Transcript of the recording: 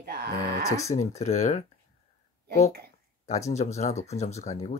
네, 잭슨 임트를 꼭 낮은 점수나 높은 점수가 아니고.